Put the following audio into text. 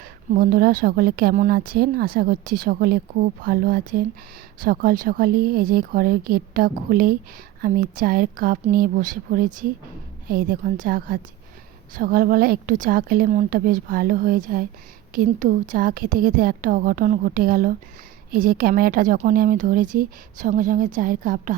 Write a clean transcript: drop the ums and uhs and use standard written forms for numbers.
বন্ধুরা সকলে কেমন আছেন? আশা করছি সকলে খুব ভালো আছেন। সকাল সকালই এই যে ঘরের গেটটা খুলেই আমি চায়ের কাপ নিয়ে বসে পড়েছি। এই দেখুন চা খাচ্ছি। সকালবেলা একটু চা খেলে মনটা বেশ ভালো হয়ে যায়, কিন্তু চা খেতে খেতে একটা অঘটন ঘটে গেল। এই যে ক্যামেরাটা যখনই আমি ধরেছি সঙ্গে সঙ্গে চায়ের কাপটা।